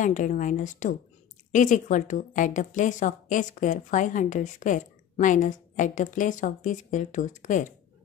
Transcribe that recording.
Minus 2 is equal to at the place of a square 500 square minus at the place of b square 2 square.